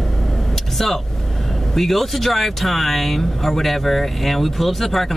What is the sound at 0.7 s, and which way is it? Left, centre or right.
Speech, centre.